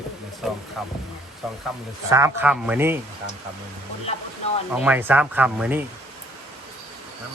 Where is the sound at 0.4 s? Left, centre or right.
Centre.